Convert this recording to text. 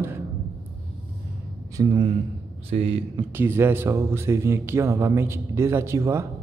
Se você não quiser, é só você vir aqui, ó, novamente desativar.